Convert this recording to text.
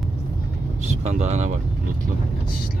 Süphan Dağı'na bak, bulutlu.